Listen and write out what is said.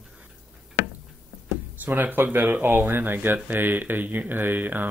So when I plug that all in, I get a